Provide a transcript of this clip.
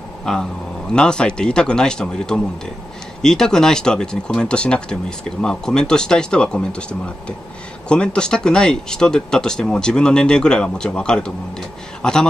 何歳って言いたくない人もいると思うんで、言いたくない人は別にコメントしなくてもいいですけど、まあコメントしたい人はコメントしてもらって、コメントしたくない人だとしても自分の年齢ぐらいはもちろんわかると思うんで、頭